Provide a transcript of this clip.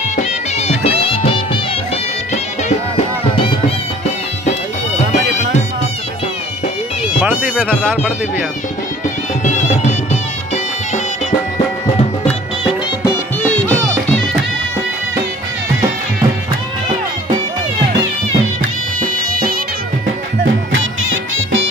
بݨدی پئی سردار، بݨدی پئی ہے۔